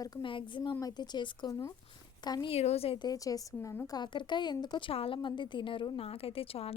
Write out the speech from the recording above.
వరకు మ్యాక్సిమం అయితే చేసుకోను, కానీ ఈరోజు అయితే చేస్తున్నాను. కాకరకాయ ఎందుకో చాలామంది తినరు, నాకైతే చాలా.